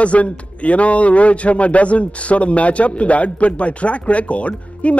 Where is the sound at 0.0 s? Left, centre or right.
Left.